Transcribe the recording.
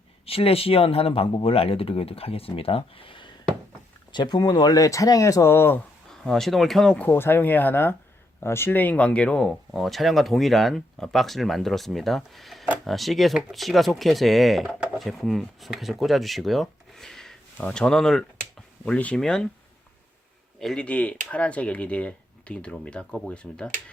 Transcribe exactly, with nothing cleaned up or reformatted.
실내 시연하는 방법을 알려드리도록 하겠습니다. 제품은 원래 차량에서 어, 시동을 켜놓고 사용해야 하나 어, 실내인 관계로 어, 차량과 동일한 어, 박스를 만들었습니다. 어, 시계 소, 시가 소켓에 제품 소켓을 꽂아 주시고요. 어, 전원을 올리시면 엘이디, 파란색 엘이디 등이 들어옵니다. 꺼보겠습니다.